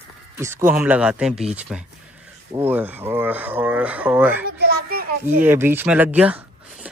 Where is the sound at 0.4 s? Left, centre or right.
Centre.